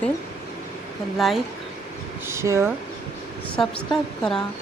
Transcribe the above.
तर like, share, subscribe करा.